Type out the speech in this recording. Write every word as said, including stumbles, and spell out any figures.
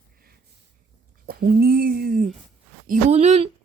공이 이거는.